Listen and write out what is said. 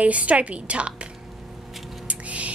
stripy top.